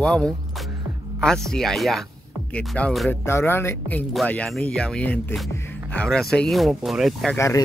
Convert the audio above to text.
Vamos hacia allá, que está un restaurante en Guayanilla, mi gente. Ahora seguimos por esta carretera.